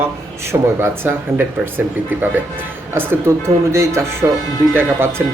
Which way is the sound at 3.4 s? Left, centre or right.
Right.